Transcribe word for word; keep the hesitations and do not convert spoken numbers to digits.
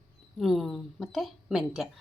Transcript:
ಮತ್ತು ಮೆಂತ್ಯ.